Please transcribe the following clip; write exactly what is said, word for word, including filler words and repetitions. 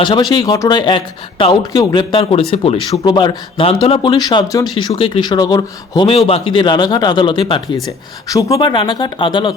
পাশাপাশি এই ঘটনায় এক টাউটকেও গ্রেপ্তার করেছে পুলিশ। শুক্রবার ধানতলা পুলিশ সাতজন শিশুকে কৃষ্ণনগর হোমে ও বাকিদের রানাঘাট আদালতে পাঠিয়েছে। শুক্রবার রানাঘাট আদালত।